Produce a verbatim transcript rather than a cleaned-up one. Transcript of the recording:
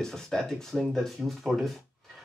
It's a static sling that's used for this.